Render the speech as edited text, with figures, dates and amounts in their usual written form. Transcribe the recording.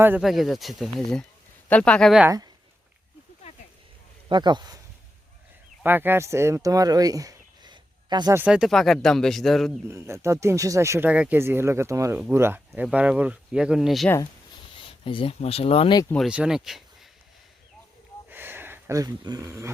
হয়তো পেকে যাচ্ছে তো, এই যে তাহলে পাকাবে, আয় পাকাও। পাকার তোমার ওই কাঁচার চাইতে পাকার দাম বেশি, ধরো তাও 300-400 টাকা কেজি হলো তোমার গুড়া। বরাবর ইয়ে করে নেশা। এই যে মাশাআল্লাহ অনেক মরিচ, অনেক। আরে।